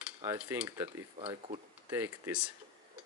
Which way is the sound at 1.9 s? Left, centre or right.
Centre.